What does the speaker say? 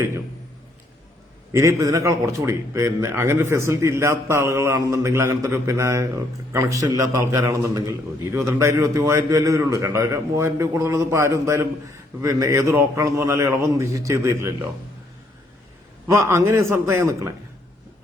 കഴിഞ്ഞു. ഇനിയിപ്പോൾ ഇതിനേക്കാൾ കുറച്ചുകൂടി പിന്നെ അങ്ങനെ ഒരു ഫെസിലിറ്റി ഇല്ലാത്ത ആളുകളാണെന്നുണ്ടെങ്കിൽ, അങ്ങനത്തെ ഒരു പിന്നെ കണക്ഷൻ ഇല്ലാത്ത ആൾക്കാരാണെന്നുണ്ടെങ്കിൽ ഒരു 22,000 23,000 രൂപയല്ലേ വരുള്ളൂ. 2,000 3,000 രൂപ കൂടുതലുള്ളത് ഇപ്പോൾ ആരും എന്തായാലും പിന്നെ ഏത് ഡോക്ടറാണെന്ന് പറഞ്ഞാലും ഇളവൊന്നും ചെയ്ത് തരില്ലല്ലോ. അപ്പോൾ അങ്ങനെ സ്ഥലത്താണ് ഞാൻ നിൽക്കണേ.